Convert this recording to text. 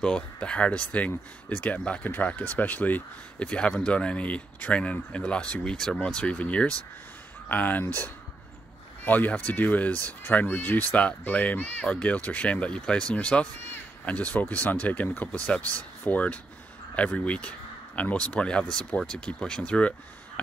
The hardest thing is getting back on track, especially if you haven't done any training in the last few weeks or months or even years. And all you have to do is try and reduce that blame or guilt or shame that you place on yourself and just focus on taking a couple of steps forward every week. And most importantly, have the support to keep pushing through it.